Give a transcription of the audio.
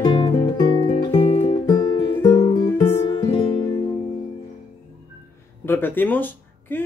Repetimos.